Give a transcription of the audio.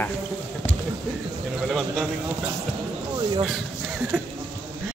Que no me levantaba ningún momento. Oh, Dios.